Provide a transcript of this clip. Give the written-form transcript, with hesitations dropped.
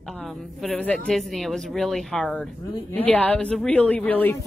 But it was at Disney. It was really hard. Really? Yeah, it was really, really